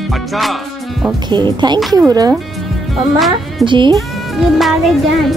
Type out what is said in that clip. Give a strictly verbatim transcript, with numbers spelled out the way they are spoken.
अच्छा। Okay, thank you Hura. Mama ji. ये बारे।